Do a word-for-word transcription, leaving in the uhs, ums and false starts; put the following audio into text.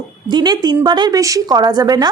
দিনে তিনবারের বেশি করা যাবে না।